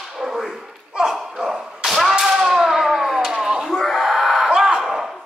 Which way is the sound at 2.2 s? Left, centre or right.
Centre.